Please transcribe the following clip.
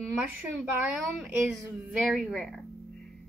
Mushroom biome is very rare.